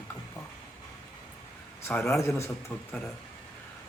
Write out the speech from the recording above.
ಭೂಕಂಪ, ಸಾವಿರಾರು ಜನ ಸತ್ತು ಹೋಗ್ತಾರೆ.